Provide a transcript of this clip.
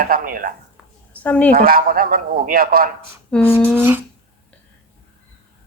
ซ้ำนี่ล่ะ ซ้ำนี่ก็ ข้างล่างบ่ทันมันหูเมียก่อน อืม